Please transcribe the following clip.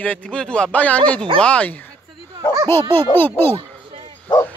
Diverti pure tu, abbaia anche tu, vai. Bu bu bu bu.